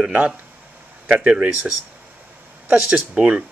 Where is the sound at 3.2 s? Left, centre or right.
Right.